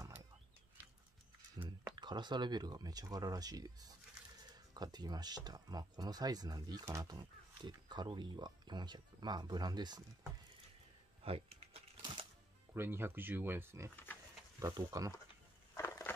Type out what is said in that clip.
前が。うん。辛さレベルがめちゃ辛らしいです。買ってきました。まあ、このサイズなんでいいかなと思って、カロリーは400。まあ、無難ですね。はい。これ215円ですね。妥当かな。